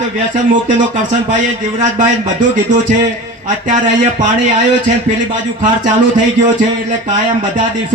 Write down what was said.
વ્યસન મુક્તિનો કરશનભાઈએ, જીવરાજભાઈ બધું કીધું છે. અત્યારે અહીંયા પાણી આવ્યો છે, પેલી બાજુ ખાર ચાલુ થઈ ગયો છે, એટલે કાયમ બધા દિવસો.